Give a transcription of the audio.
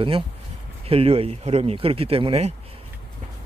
혈류의 흐름이. 그렇기 때문에.